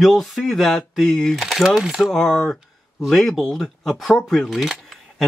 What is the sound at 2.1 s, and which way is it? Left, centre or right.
Speech, centre.